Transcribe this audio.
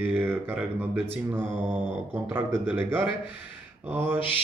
care dețin contract de delegare.